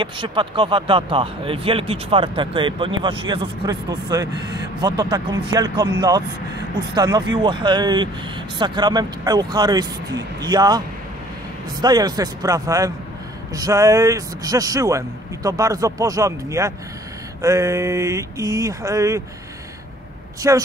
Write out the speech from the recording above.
Nieprzypadkowa data, Wielki Czwartek, ponieważ Jezus Chrystus w oto taką wielką noc ustanowił sakrament Eucharystii. Ja zdaję sobie sprawę, że zgrzeszyłem i to bardzo porządnie i ciężko.